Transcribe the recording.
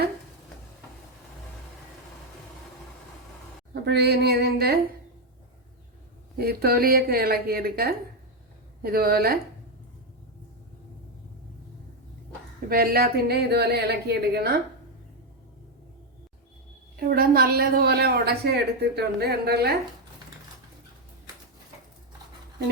അപ്പോഴേ ഇനി ഇതിന്റെ ഈ തൊലിയൊക്കെ ഇളക്കിയെടുക്കാം ഇതുപോലെ. ഇപ്പം എല്ലാത്തിന്റെയും ഇതുപോലെ ഇളക്കിയെടുക്കണം. ഇവിടെ നല്ലതുപോലെ ഉടച്ചെടുത്തിട്ടുണ്ട്, കണ്ടല്ലേ.